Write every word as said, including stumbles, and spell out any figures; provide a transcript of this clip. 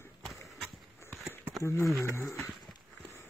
Na, na, na.